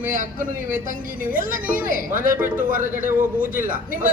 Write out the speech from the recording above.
ಅಕ್ಕನು ನೀವೇ, ತಂಗಿ ನೀವೇ, ಎಲ್ಲ ನೀವೇ. ಮನೆ ಬಿಟ್ಟು ಹೊರಗಡೆ ಹೋಗುವುದಿಲ್ಲ. ನಿಮ್ಮ.